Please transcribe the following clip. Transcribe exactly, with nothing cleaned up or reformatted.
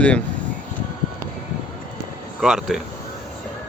Карти.